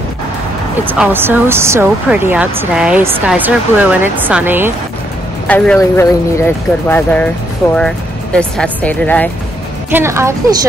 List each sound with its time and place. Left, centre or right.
0.9 s speech: centre
5.5 s speech: centre
9.8 s a woman's voice: centre